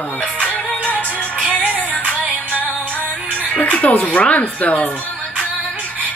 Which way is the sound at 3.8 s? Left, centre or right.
Left.